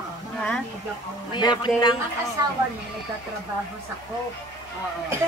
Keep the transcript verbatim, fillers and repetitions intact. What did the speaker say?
Ha? Birthday? Ang asawa niya nagtatrabaho sa Coke. Oo.